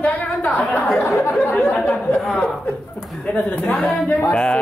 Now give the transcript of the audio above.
Jangan hantar. Dia dah sudah cerita. Jangan.